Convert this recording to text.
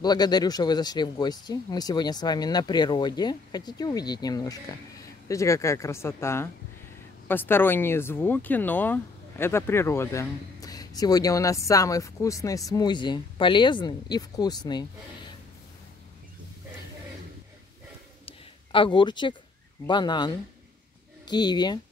Благодарю, что вы зашли в гости. Мы сегодня с вами на природе. Хотите увидеть немножко? Смотрите, какая красота. Посторонние звуки, но это природа. Сегодня у нас самый вкусный смузи. Полезный и вкусный. Огурчик, банан, киви.